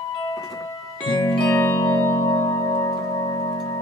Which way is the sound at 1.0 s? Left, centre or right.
Centre.